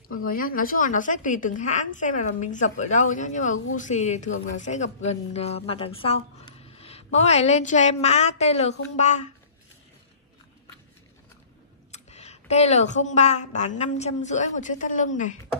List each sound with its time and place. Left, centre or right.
0.2 s speech: left
11.9 s a sound: left
12.9 s speech: left